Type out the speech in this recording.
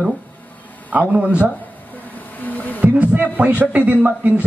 आउनुहुन्छ। 365 दिनमा 300।